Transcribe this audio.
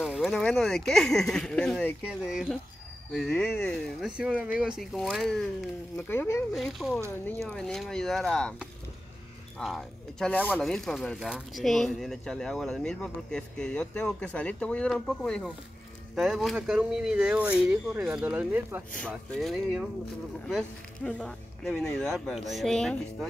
Bueno, ¿de qué? Bueno, ¿de qué? Le dijo. Pues sí, no sé, amigos, y como él me cayó bien, me dijo, el niño venía a ayudar a echarle agua a la milpa, ¿verdad? Me dijo, venir a echarle agua a la milpa porque es que yo tengo que salir, te voy a ayudar un poco, me dijo. Tal vez voy a sacar un mi video ahí, dijo, regando las milpas. Va, está bien, dije yo, no te preocupes. Va. Le vine a ayudar, ¿verdad? Y ahorita aquí estoy.